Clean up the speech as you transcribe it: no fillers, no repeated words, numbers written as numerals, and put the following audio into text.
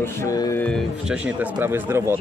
Już wcześniej te sprawy zdrowotne.